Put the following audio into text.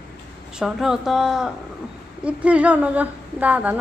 Sov dhau tau ib pliag zoj no da tas no.